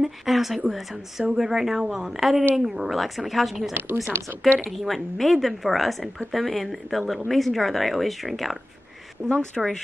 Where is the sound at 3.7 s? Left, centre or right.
Right.